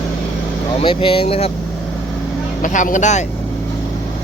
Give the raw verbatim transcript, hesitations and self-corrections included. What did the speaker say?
ก็ไม่แพงนะครับ มาทำกันได้